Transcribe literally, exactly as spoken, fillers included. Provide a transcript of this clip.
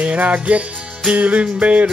I get feeling better.